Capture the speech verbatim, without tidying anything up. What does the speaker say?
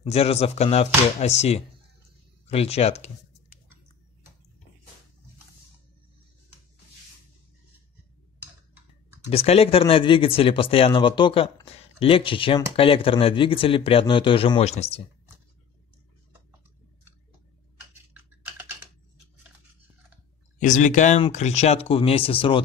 Держится в канавке оси крыльчатки. Бесколлекторные двигатели постоянного тока легче, чем коллекторные двигатели при одной и той же мощности. Извлекаем крыльчатку вместе с ротором.